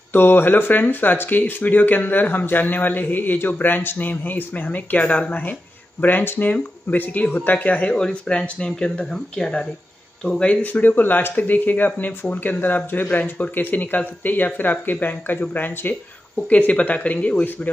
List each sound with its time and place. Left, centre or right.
0.1 s speech: left; by 10.5 s centre
10.5 s speech: left